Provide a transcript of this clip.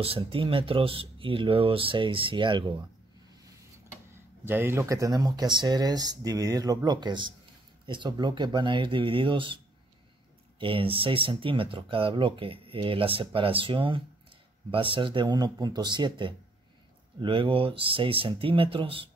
Centímetros y luego 6 y algo. Y ahí lo que tenemos que hacer es dividir los bloques. Estos bloques van a ir divididos en 6 centímetros cada bloque. La separación va a ser de 1.7. Luego 6 centímetros.